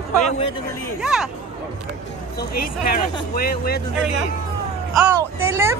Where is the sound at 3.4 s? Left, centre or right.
Left.